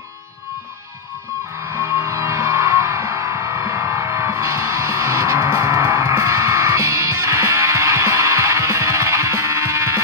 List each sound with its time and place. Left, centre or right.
1.7 s music: right